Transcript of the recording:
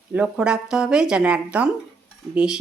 লক্ষ্য রাখতে হবে যেন একদম বেশি।